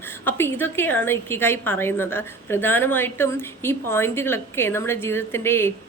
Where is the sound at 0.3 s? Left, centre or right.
Centre.